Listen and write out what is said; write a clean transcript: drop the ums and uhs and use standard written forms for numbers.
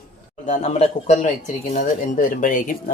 നമ്മുടെ കുക്കറിൽ വെച്ചിരിക്കുന്നത് വെന്ത് വരുമ്പോഴേക്കും.